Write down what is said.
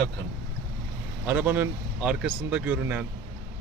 Yakın. Arabanın arkasında görünen